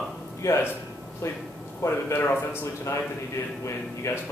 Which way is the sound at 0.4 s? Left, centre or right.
Left.